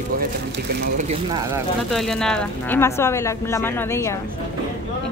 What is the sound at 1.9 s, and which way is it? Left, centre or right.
Speech, centre.